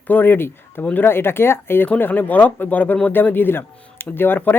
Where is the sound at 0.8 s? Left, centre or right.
Left.